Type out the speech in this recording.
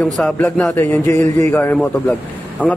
Yung sa vlog natin, yung JLJ Car and Moto Vlog. Ang